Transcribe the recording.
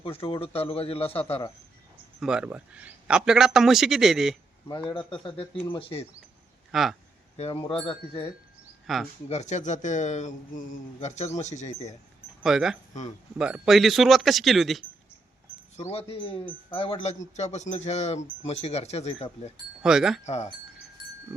Post Vaduj, तालुका जिल्हा सातारा. बरं बरं आपल्याकडे आता म्हशी किती आहे ते? माझ्याकडे आता सध्या तीन म्हशी आहेत. त्या मुरा जातीच्या आहेत. घरच्याच जाते, घरच्याच म्हशीच्या आहेत त्या. होय का? हम्म. बरं, पहिली सुरुवात कशी केली होती? सुरुवात ही आई वडिलांच्यापासूनच ह्या म्हशी घरच्याच आहेत आपल्या. होय का? हा.